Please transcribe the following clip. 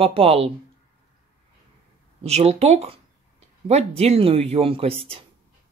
Попал желток в отдельную емкость.